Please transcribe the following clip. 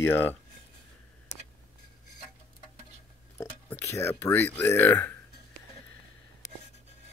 The cap right there.